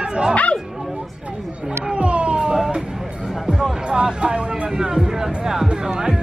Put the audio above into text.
Ow!